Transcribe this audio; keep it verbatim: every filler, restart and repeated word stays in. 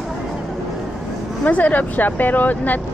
Masarap siya, pero not.